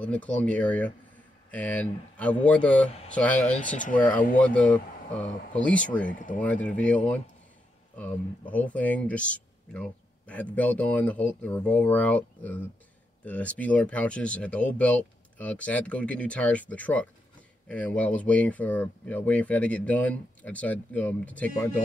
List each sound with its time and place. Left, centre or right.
0.0 s speech: centre
3.5 s speech: left
4.4 s speech: centre
6.0 s speech: left
6.4 s speech: centre
8.0 s speech: centre